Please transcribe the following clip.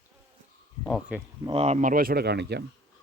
Okay, മറുവശൂടെ കാണിക്കാം.